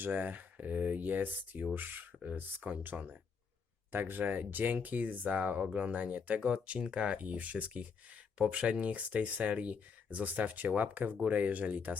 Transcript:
Że jest już skończone. Także dzięki za oglądanie tego odcinka i wszystkich poprzednich z tej serii. Zostawcie łapkę w górę, jeżeli ta